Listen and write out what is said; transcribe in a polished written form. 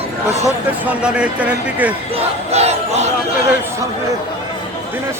তো সত্যের সন্ধানে এই চ্যানেলটিকে আমরা আপনাদের সামনে দিনের।